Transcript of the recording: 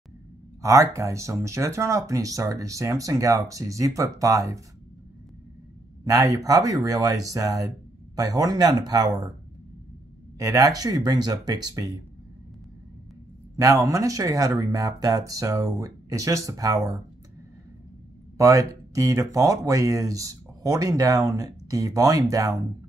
Alright guys, so I'm going to turn off and start your Samsung Galaxy Z Flip 5. Now you probably realize that by holding down the power, it actually brings up Bixby. Now I'm going to show you how to remap that so it's just the power. But the default way is holding down the volume down.